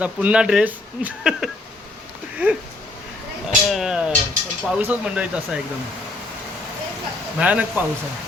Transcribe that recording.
आता पुन्हा ड्रेस. पण पाऊसच मंडळी तसा एकदम भयानक पाऊस आहे.